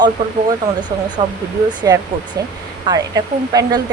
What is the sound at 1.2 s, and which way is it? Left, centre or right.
Speech, right.